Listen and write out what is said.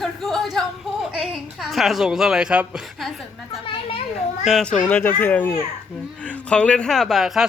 คุณครูชมพู่เองค่ะ ค่าส่งเท่าไหร่ครับ ค่าส่งน่าจะแพงอยู่ ค่าส่งน่าจะแพงอยู่ ของเล่น5 บาทค่า